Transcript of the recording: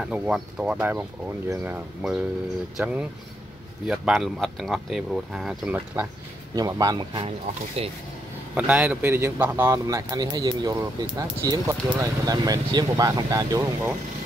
នុវត្តផ្ទាល់ដែរបងប្អូនយើងមើលអញ្ចឹងវាអត់បានលម្អិតទាំងអស់ទេព្រោះថាចំណុចខ្លះខ្ញុំអត់បានបង្ហាញអស់នោះទេប៉ុន្តែដល់ពេលដែលយើងដោះដល់ដំណាក់កាលនេះហើយយើងយល់ពេលខ្លះជាងគាត់យល់ហើយប៉ុន្តែមិនមែនជាងពិបាកក្នុងការយល់បងប្អូន។